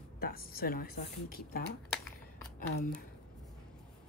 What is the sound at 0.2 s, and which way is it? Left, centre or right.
Speech, left.